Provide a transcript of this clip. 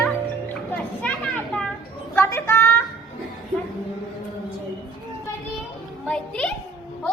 कशाला आता? जाते का? मैत्रीण?